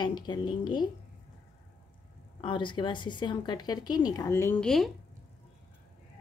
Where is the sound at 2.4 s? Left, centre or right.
Centre.